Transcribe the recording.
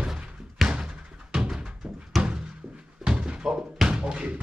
Hopp, okay.